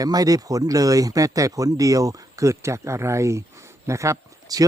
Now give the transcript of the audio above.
ไม่ได้ผลเลยแม้แต่ผลเดียวเกิดจากอะไร นะครับเชื้อ